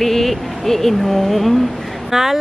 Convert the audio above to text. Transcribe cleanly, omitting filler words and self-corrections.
Iinom.